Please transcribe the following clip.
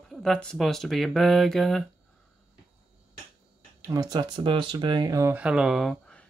That's supposed to be a burger. And what's that supposed to be? Oh, hello.